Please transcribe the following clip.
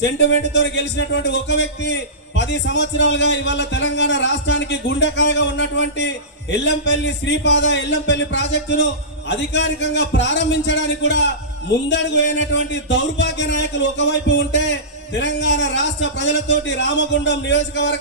Sentiment తో గెలిచినటువంటి ఒక వ్యక్తి 10 సంవత్సరాలుగా ఇవాళ తెలంగాణ రాష్ట్రానికి గుండెకాయగా ఉన్నటువంటి ఎల్లంపల్లి శ్రీపాద ఎల్లంపల్లి ప్రాజెక్టును అధికారికంగా ప్రారంభించడానికి కూడా ముందడుగు వేయనటువంటి దౌర్భాగ్య నాయకులు ఒకవైపు ఉంటే, తెలంగాణ రాష్ట్ర ప్రజలతోటి రామగుండం నియోజకవర్గ.